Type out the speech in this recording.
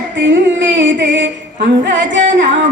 തിന്മീതെ പങ്കജനാ.